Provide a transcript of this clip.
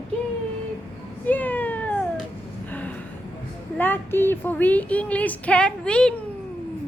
Again. Yeah. Lucky for we, English can win.